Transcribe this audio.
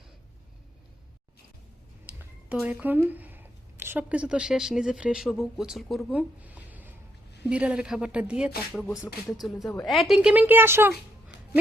তো এখন সব কিছু তো শেষ, নিজে ফ্রেশ হবো, গোসল করব, বিড়ালের খাবারটা দিয়ে তারপর গোসল করতে চলে যাবো। এ টিঙ্কি মিঙ্কি আসো।